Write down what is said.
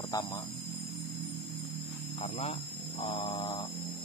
Pertama, karena